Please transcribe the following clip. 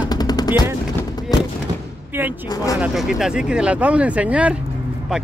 Bien, bien, bien chingona la troquita. Así que se las vamos a enseñar para